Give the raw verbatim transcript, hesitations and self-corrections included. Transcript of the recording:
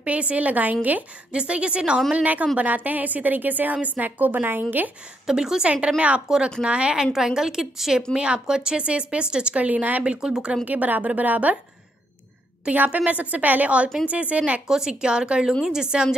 पे इसे लगाएंगे। जिस तरीके से नॉर्मल नेक हम बनाते हैं इसी तरीके से हम इस नेक को बनाएंगे। तो बिल्कुल सेंटर में आपको रखना है एंड ट्रायंगल की शेप में आपको अच्छे से इस पर स्टिच कर लेना है, बिल्कुल बुकरम के बराबर बराबर। तो यहाँ पे मैं सबसे पहले ऑल पिन से इसे नेक को सिक्योर कर लूँगी, जिससे हम।